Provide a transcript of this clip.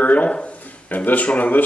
And this one and this